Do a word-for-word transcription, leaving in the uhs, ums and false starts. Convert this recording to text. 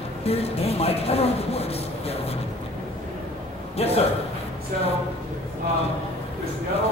Hey, Mike, everyone works. Yes, sir. So, um, there's no